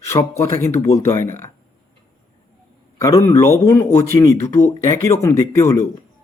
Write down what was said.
সব কথা কিন্তু বলতে হয় না, কারণ লবণ ও চিনি দুটো একই রকম দেখতে হলেও।